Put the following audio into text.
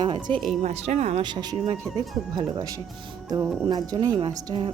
হয়েছে। এই মাছটা না আমার শাশুড়ি মা খেতে খুব ভালোবাসে, তো ওনার জন্য এই মাছটা।